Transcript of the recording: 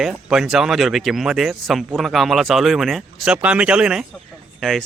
55,000 रुपये किंमत आहे. संपूर्ण कामाला चालू आहे म्हणे. सब कामे चालू आहे ना?